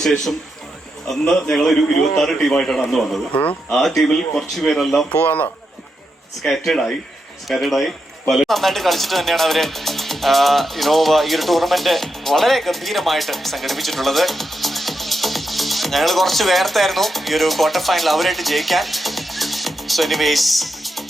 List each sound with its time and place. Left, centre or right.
1.5 s a man's voice: centre
5.1 s a man's voice: left
6.5 s a man's voice: centre